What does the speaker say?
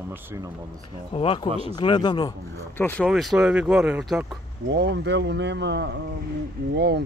Mašinom, odnosno Ovako gledano, to su ovi slojevi gore, je li tako? U ovom delu nema, u ovom.